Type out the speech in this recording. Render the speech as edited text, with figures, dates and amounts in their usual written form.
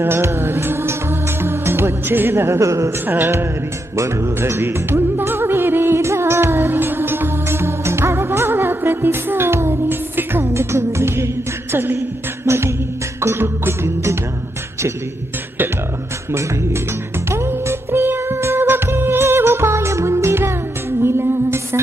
దారి వచ్చేలా సారి మనోహరి. ఉందా వేరే దారి అడగాల ప్రతిసారి సుఖాలు కోరి. చలి మరి కొరుక్కు తింది నా చెలి ఎలా మరి. ఏ ప్రియా ఒకే ఉపాయముందిరా ఇలా.